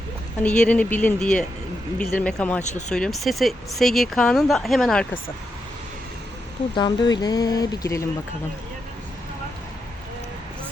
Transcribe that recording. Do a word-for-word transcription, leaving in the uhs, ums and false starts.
Hani yerini bilin diye bildirmek amaçlı söylüyorum. S G K'nın da hemen arkası. Buradan böyle bir girelim bakalım.